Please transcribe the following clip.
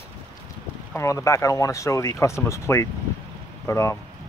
Coming on the back, I don't want to show the customer's plate, but.